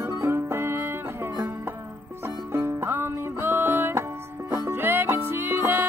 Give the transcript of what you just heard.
Put them handcuffs on me, boys. Drag me to